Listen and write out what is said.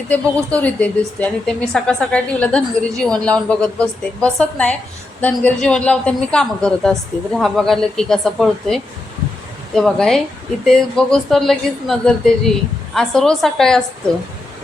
इथे बघूच तर इथे दिसते. आणि ते मी सकाळ सकाळी टीव्हीला धनगरी जीवन लावून बघत बसते, बसत नाही, धनगरी जीवन लावते आणि मी कामं करत असते. तर हा बघा लकी कसा पळतोय ते बघा, हे इथे बघूच तर लगेच नजर त्याची. असं रोज सकाळी असतं.